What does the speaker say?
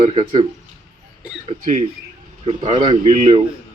దగ్గరికి వచ్చాను. వచ్చి ఇక్కడ తాగడానికి నీళ్ళు లేవు.